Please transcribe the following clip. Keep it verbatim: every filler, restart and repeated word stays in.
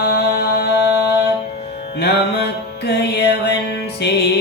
நமக்கு எவன்.